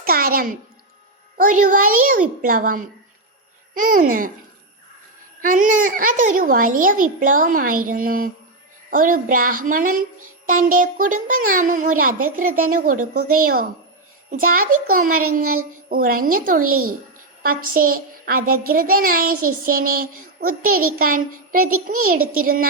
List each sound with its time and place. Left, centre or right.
0.0 s music: right
1.4 s a child's voice: right
5.4 s a child's voice: right